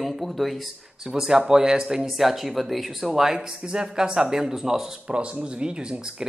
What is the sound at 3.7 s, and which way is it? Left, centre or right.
Speech, right.